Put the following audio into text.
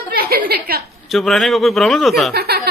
चुप रहने का कोई प्रॉमिस होता?